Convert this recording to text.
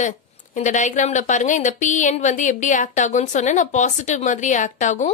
இந்த டயக்ராம்ல பாருங்க, இந்த பி எண்ட் வந்து எப்படி ஆக்ட் ஆகும்னு சொன்னா நான் பாசிட்டிவ் மாதிரி ஆக்ட் ஆகும்.